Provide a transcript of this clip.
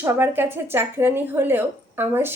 সবার কাছে চাকরানি হলেও আমার।